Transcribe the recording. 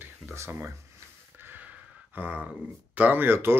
До самой. Там я тоже.